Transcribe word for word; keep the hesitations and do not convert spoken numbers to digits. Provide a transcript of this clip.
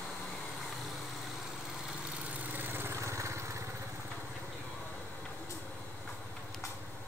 (no speech)